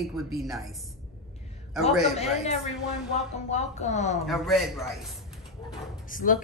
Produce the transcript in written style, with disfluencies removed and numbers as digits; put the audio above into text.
Would be nice. A red Welcome in, rice. everyone. Welcome, welcome. A red rice. It's looking.